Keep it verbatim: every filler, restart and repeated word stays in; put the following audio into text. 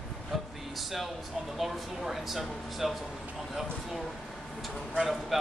of the cells on the lower floor and several cells on the, on the upper floor, which are right off the balcony.